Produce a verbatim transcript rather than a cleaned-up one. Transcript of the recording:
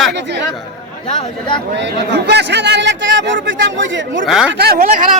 সাত আড়াই লাখ টাকা মুরব্বির দাম কইছে, মুরব্বির হ্যাঁ? হলে খারাপ।